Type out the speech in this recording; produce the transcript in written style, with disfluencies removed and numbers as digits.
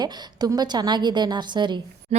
ತುಂಬ ಚೆನ್ನಾಗಿದೆ ನರ್ಸರಿ.